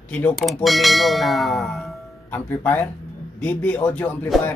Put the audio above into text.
Kinukumpuni Inong na amplifier, DB Audio Amplifier.